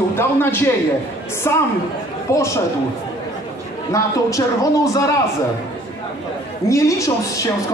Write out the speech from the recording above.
Dał nadzieję, sam poszedł na tą czerwoną zarazę, nie licząc się z